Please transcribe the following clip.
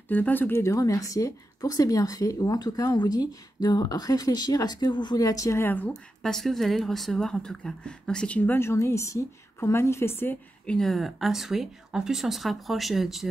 De ne pas oublier de remercier pour ses bienfaits, ou en tout cas, on vous dit de réfléchir à ce que vous voulez attirer à vous, parce que vous allez le recevoir en tout cas. Donc c'est une bonne journée ici pour manifester un souhait. En plus, on se rapproche